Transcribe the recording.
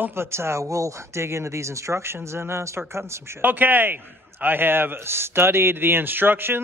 But we'll dig into these instructions and start cutting some shit. Okay, I have studied the instructions.